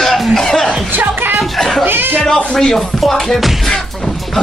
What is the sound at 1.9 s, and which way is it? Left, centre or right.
Speech, right.